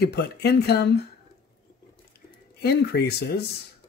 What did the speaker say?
You put income increases.